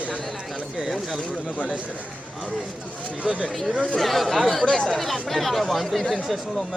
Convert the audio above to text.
తలకి వెనకాల రోడ్డు మీద పడేస్తారు. ఈరోజు ఇప్పుడే సార్, ఇంకా వామిటింగ్ సెన్సేషన్లో ఉన్నారు.